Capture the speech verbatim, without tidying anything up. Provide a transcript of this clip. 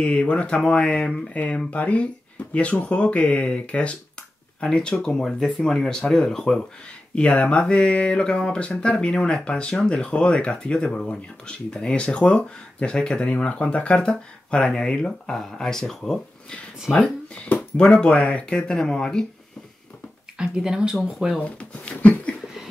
Y bueno, estamos en, en París y es un juego que, que es, han hecho como el décimo aniversario del juego. Y además de lo que vamos a presentar, viene una expansión del juego de Castillos de Borgoña. Pues si tenéis ese juego, ya sabéis que tenéis unas cuantas cartas para añadirlo a, a ese juego. Sí. ¿Vale? Bueno, pues, ¿qué tenemos aquí? Aquí tenemos un juego.